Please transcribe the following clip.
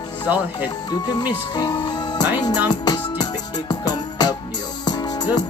Zal het lukken misschien? Mijn naam is Type, ik kom opnieuw.